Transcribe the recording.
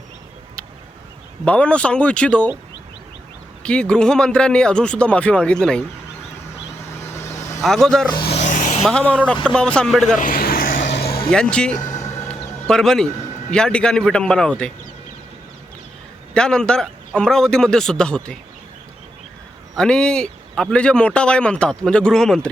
बाबांनो, सांगू इच्छितो की गृहमंत्र्यांनी अजूनसुद्धा माफी मागितली नाही. अगोदर महामानव डॉक्टर बाबासाहेब आंबेडकर यांची परभणी या ठिकाणी विटंबना होते, त्यानंतर अमरावतीमध्ये सुद्धा होते आणि आपले जे मोठाभाई म्हणतात, म्हणजे गृहमंत्री.